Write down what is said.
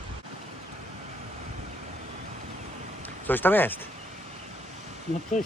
Coś tam jest. No coś.